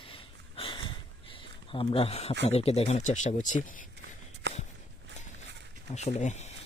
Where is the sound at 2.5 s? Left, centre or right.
Left.